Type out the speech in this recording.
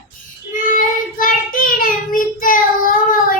நான் கொட்டிடம் வித்த ஓம.